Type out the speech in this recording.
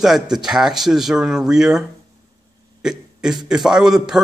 That the taxes are in arrear. If I were the